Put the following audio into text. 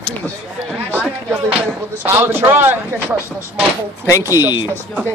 I'll try. Pinky.